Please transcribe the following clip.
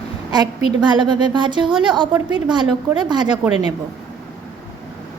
এক পিঠ ভালোভাবে ভাজা হলে অপর পিঠ ভালো করে ভাজা করে নেব।